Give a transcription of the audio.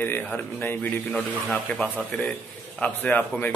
हर नई वीडियो की नोटिफिकेशन आपके पास आती रहे। आपसे आपको मेरी।